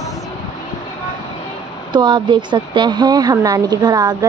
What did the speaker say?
तो आप देख सकते हैं हम नानी के घर आ गए।